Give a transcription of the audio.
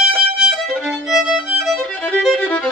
(no speech)